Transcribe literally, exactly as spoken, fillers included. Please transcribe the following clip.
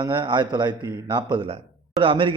ஆயிரத்தி தொள்ளாயிரத்தி நாற்பதில். ஒரு அமெரிக்க.